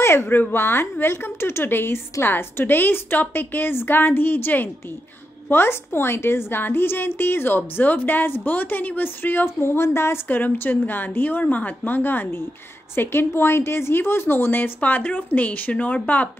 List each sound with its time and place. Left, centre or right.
0.0 s a woman's voice: left
10.2 s a woman's voice: left